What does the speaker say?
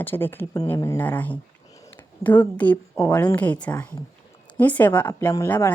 देखील पुण्य मिळणार आहे. धूप दीप ओवाळून घ्यायचं आहे. ही सेवा आपल्या मुलाबाळा.